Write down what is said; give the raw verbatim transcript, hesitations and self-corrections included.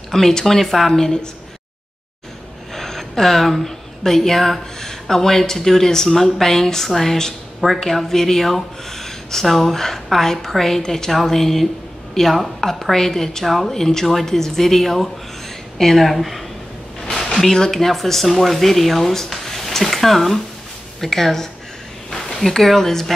I mean twenty-five minutes. Um, but yeah, I wanted to do this mukbang slash workout video. So I pray that y'all in y'all I pray that y'all enjoyed this video, and um, be looking out for some more videos to come, because your girl is back.